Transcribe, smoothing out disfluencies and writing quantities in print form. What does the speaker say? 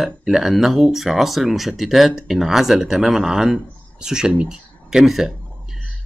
إلى أنه في عصر المشتتات انعزل تماما عن ال social media. كمثال.